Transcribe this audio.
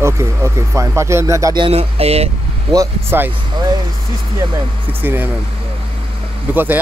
Okay, fine. Patro, na dadeɛ no ɛyɛ what size? Ɔyɛ 16 mm. 16 mm. Because ɛyɛ.